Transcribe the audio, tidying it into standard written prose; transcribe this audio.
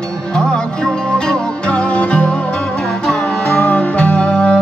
Αχ, κι όλο καλώματα.